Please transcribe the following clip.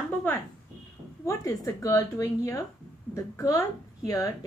Number 1. What is the girl doing here? The girl here